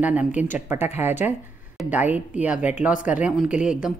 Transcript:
नमकीन चटपटा खाया जाए। डाइट या वेट लॉस कर रहे हैं उनके लिए एकदम।